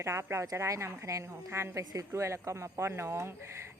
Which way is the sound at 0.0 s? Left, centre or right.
Right.